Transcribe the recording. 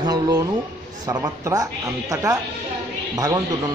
దేహంలోనూ సర్వత్రా అంతటా భగవంతుడు.